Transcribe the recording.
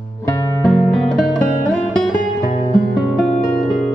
(no speech)